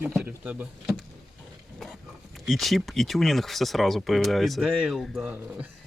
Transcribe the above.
Фільтри в тебе. І чіп, і тюнінг, все сразу І появляється. Дейл, да.